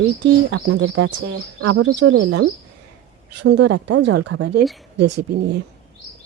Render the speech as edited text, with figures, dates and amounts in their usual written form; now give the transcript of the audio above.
সুইটি আপনাদের কাছে আবারও চলে এলাম সুন্দর একটা জলখাবারের রেসিপি নিয়ে।